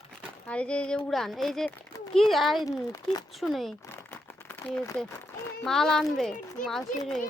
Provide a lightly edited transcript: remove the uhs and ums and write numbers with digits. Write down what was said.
আর এই যে উড়ান, এই যে কি কিচ্ছু নেই, মাল আনবে, মাল ছিঁড়বে।